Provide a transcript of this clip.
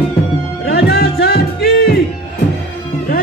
राजा साहब की।